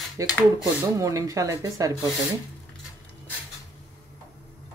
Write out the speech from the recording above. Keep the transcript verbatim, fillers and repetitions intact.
ఎక్కువ ఉడుకొద్దు, మూడు నిమిషాలు అయితే సరిపోతుంది.